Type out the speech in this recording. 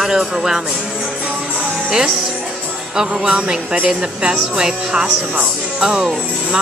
Not overwhelming. This, overwhelming, but in the best way possible. Oh my.